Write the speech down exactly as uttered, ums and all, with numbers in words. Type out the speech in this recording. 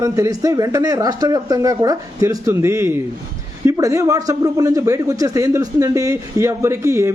తెలిస్తే వెంటనే రాష్ట్ర వ్యాప్తంగా కూడా తెలుస్తుంది. ఇప్పుడు అదే వాట్సాప్ గ్రూపుల నుంచి బయటకు వచ్చేస్తే ఏం తెలుస్తుందండి? ఎవ్వరికి.